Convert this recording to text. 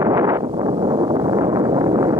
(no speech)